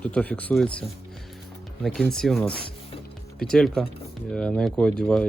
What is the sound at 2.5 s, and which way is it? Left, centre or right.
Music, left.